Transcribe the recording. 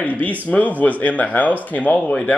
Be Smoove was in the house, came all the way down.